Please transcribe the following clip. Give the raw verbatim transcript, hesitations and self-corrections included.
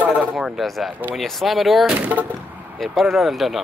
Why the horn does that, but when you slam a door, it.